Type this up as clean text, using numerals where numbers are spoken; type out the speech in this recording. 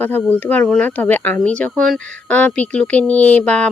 কথা বলতে পারবো না, তবে আমি যখন পিকলুকে নিয়ে বা